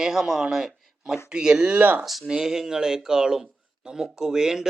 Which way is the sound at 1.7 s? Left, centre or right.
Right.